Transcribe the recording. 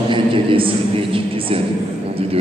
1,4 pontidő.